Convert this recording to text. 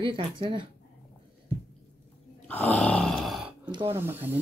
कि खाएको छैन। गरममा खाने।